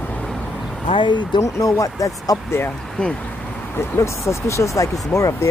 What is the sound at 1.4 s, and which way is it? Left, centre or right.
Speech, left.